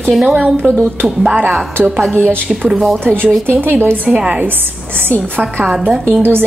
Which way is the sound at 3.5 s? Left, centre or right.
Right.